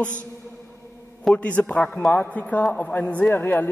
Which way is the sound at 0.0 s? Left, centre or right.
Left.